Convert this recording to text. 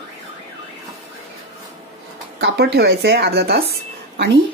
कापड ठेवायचं आहे अर्धा तास आणि.